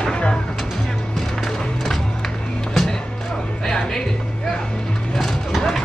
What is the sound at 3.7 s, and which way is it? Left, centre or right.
Music, centre.